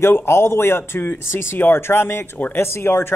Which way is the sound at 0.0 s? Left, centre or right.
Left.